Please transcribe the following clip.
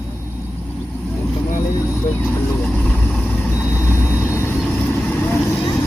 Tamales.